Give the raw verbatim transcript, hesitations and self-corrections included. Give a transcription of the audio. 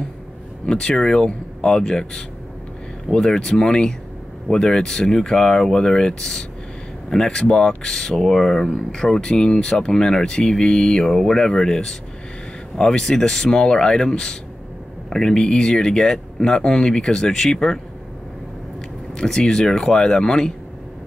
Material objects, whether it's money, whether it's a new car, whether it's an Xbox or protein supplement or T V or whatever it is. Obviously, the smaller items are gonna be easier to get, not only because they're cheaper, it's easier to acquire that money,